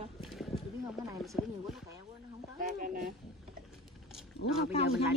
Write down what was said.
Chị biết không, cái này mà sửa nhiều quá nó tẹo quá, nó không tới. Rồi bây giờ mình lại.